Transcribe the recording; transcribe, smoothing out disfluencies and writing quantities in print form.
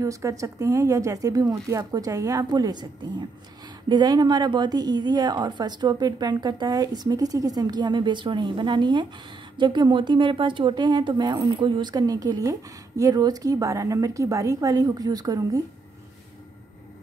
Use कर सकते हैं या जैसे भी मोती आपको चाहिए आप वो ले सकते हैं। डिज़ाइन हमारा बहुत ही इजी है और फर्स्ट रो पे डिपेंड करता है। इसमें किसी किस्म की हमें बेस रो नहीं बनानी है। जबकि मोती मेरे पास छोटे हैं तो मैं उनको यूज़ करने के लिए ये रोज़ की 12 नंबर की बारीक वाली हुक यूज़ करूँगी।